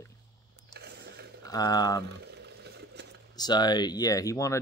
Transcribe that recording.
So yeah, he wanted